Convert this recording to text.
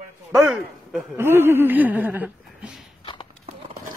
Boo!